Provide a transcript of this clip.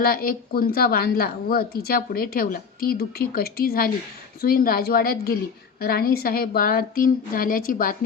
एक कुंचा बांधला व तिच्यापुढे ठेवला. ती दुःखी कष्टी झाली. सुईण राजवाड्यात गेली. राणीसाहेब बाळंतीण झाल्याची बातमी.